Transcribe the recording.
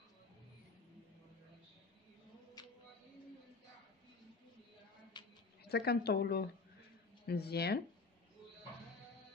حتى كنطولوه مزيان.